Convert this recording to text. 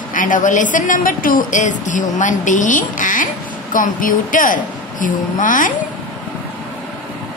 And our lesson number 2 is human being and computer. Human